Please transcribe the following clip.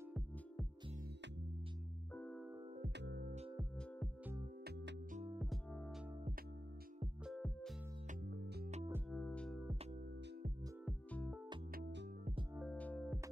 (no speech)